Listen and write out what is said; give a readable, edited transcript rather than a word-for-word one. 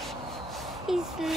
He's